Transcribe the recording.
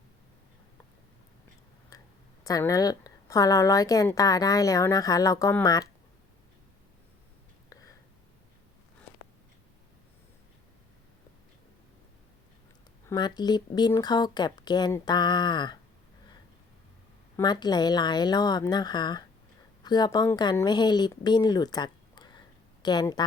จากนั้นพอเราร้อยแกนตาได้แล้วนะคะ เราก็มัด ริบบิ้นเข้ากับแกนตา มัดหลายๆรอบนะคะ เพื่อป้องกันไม่ให้ริบบิ้นหลุดจาก แกนตา